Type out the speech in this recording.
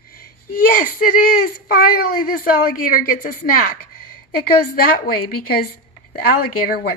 Yes, it is. Finally, this alligator gets a snack. It goes that way because the alligator went.